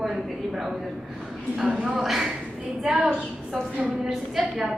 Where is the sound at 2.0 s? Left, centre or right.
Centre.